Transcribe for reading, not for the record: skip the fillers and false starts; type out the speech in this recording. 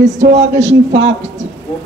Historischen Fakt.